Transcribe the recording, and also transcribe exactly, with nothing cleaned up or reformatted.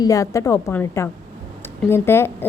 ഇല്ലാത്ത ടോപ്പാണ് കേട്ടോ. ഇങ്ങനത്തെ.